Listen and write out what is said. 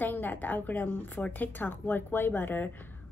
Saying that the algorithm for TikTok work way better.